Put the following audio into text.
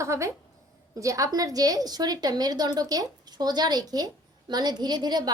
হবে যে আপনার যে শরীরটা মেরুদণ্ডকে সোজা রেখে মানে ধীরে ধীরে।